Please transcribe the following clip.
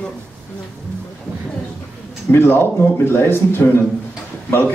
Mit lauten und mit leisen Tönen.